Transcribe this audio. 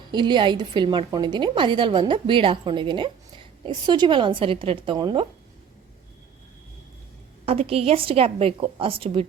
ಇಲ್ಲಿ 5 ಫಿಲ್ ಮಾಡ್ಕೊಂಡಿದ್ದೀನಿ. ಮಧ್ಯದಲ್ಲಿ ಒಂದು ಬೀಡ್ ಹಾಕ್ಕೊಂಡಿದ್ದೀನಿ. ಸೂಜಿ ಮೇಲೆ ಒಂದು ಸರಿ ಥ್ರೆಡ್ ತೊಗೊಂಡು ಅದಕ್ಕೆ ಎಷ್ಟು ಗ್ಯಾಪ್ ಬೇಕು ಅಷ್ಟು ಬಿಟ್ಟು.